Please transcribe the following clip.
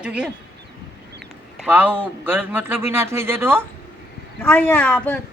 કે પાવ ગરજ મતલબી ના થઈ જતો હો. ના યાર, આપણે.